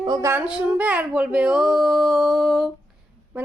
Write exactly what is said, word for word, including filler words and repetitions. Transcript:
ও গান শুনবে আর বলবে ও।